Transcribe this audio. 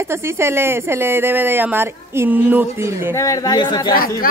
Esto sí se le debe de llamar inútil. De verdad, Jonathan.